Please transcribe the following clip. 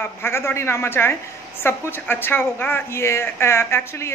भागा दौड़ी ना मचाएं, सब कुछ अच्छा होगा। ये एक्चुअली।